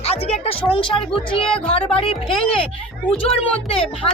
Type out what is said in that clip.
আজকে একটা সংসার গুছিয়ে ঘর বাড়ি ভেঙে পুজোর মধ্যে।